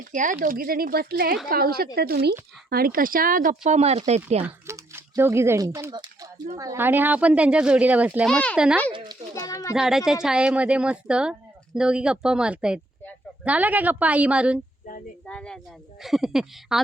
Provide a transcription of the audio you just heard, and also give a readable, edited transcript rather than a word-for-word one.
त्या दोघी जणी बसल्या आहेत, पाहू शकता तुम्ही, आणि कशा गप्पा मारतायत त्या दोघी जणी. आणि हा पण त्यांच्या जोडीला बसलाय. मस्त ना, झाडाच्या छायेमध्ये मस्त दोघी गप्पा मारतायत. झाला काय गप्पा आई मारून?